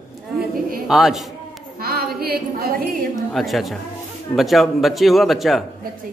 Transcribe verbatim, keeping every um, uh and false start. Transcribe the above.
आज? हाँ, वही एक वही। अच्छा अच्छा, बच्चा बच्ची हुआ बच्चा? बच्ची।